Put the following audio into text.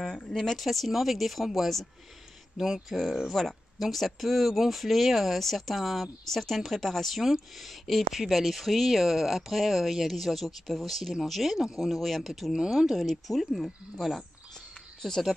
les mettre facilement avec des framboises. Donc voilà. Donc ça peut gonfler certaines préparations. Et puis les fruits, après il y a les oiseaux qui peuvent aussi les manger. Donc on nourrit un peu tout le monde, les poules, voilà. Ça doit